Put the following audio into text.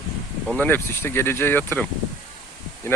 Onların hepsi işte geleceğe yatırım. Yine.